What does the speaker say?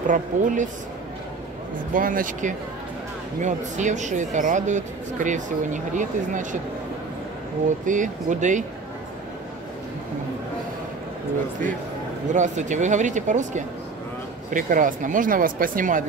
Прополис в баночке. Мед севший, это радует. Скорее всего, не гретый, значит. Вот, и good day. Вот, и... Здравствуйте. Вы говорите по-русски? Да. Прекрасно. Можно вас поснимать?